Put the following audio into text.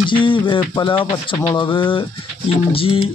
ഇഞ്ചി, വേപ്പല, പച്ചമുളക്, ഇഞ്ചി.